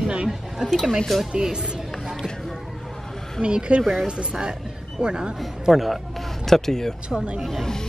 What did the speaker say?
I think it might go with these. You could wear it as a set or not. Or not. It's up to you. $12.99.